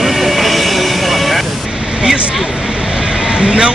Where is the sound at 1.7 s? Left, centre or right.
Right.